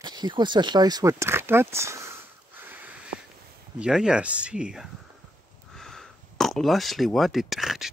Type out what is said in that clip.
Xixʷ as alhayis wat'x̌t'ats. Yayasi. Q̓ʷlasli wa dit'x̌t.